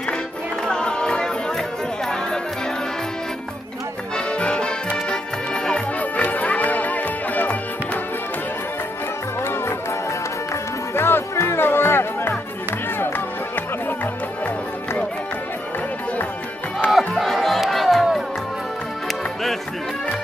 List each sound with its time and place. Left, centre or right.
0.7 s music: centre
4.3 s music: centre
5.9 s music: left
9.4 s music: left
11.0 s music: left
16.9 s crowd: centre